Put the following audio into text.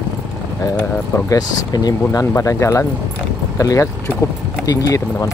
Progres penimbunan badan jalan terlihat cukup tinggi teman-teman.